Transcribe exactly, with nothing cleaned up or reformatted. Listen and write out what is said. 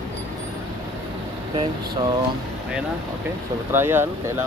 Okay, so ayan na. Okay, so trial, kailangan.